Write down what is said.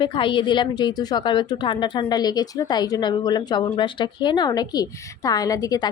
খাইয়ে দিলাম, যেহেতু সকালে একটু ঠান্ডা ঠান্ডা লেগেছিলো, তাই জন্য আমি বললাম চ্যবনপ্রাশটা খেয়ে নাও নাকি। তা আয়নার দিকে।